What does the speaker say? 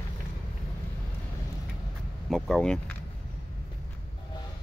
Một cầu nha.